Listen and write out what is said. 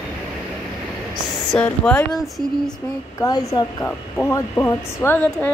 Survival series में guys आपका बहुत बहुत स्वागत है।